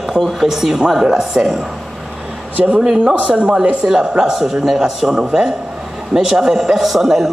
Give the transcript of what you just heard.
Progressivement de la scène. J'ai voulu non seulement laisser la place aux générations nouvelles, mais j'avais personnellement